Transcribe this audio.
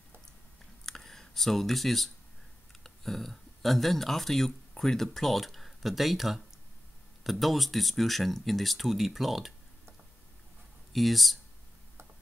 So this is, and then after you create the plot, the data, the dose distribution in this 2D plot is